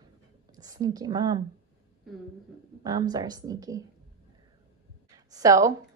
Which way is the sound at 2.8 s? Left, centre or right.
Centre.